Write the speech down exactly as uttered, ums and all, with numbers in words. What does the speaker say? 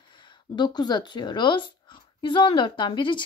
dokuz atıyoruz. yüz on dörtten biri